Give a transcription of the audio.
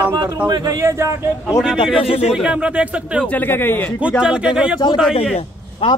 Bathroom में गई है, जाके सीसीटीवी कैमरा देख सकते हो। चल के गई है, खुद चल के गई है, खुद आई है। आप।